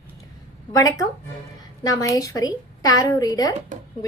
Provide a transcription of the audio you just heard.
வணக்கம், நான் Maheswari, tarot reader.